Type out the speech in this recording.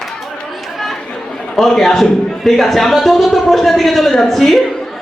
ওকে, আসুন। ঠিক আছে, আমরা চতুর্থ প্রশ্নের দিকে চলে যাচ্ছি।